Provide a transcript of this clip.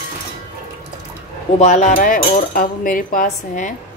उबाल आ रहा है और अब मेरे पास है।